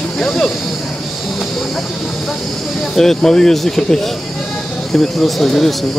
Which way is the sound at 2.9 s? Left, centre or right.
Centre.